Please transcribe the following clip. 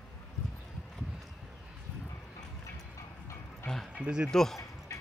Busy do.